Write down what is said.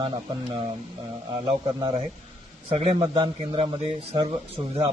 आपण अलाव करणार आहे. सगळे मतदान केंद्रामध्ये सर्व सुविधा.